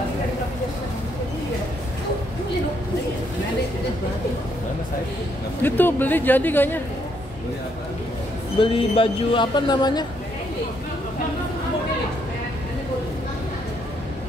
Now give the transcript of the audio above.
Itu beli jadi kayaknya. Beli baju apa namanya?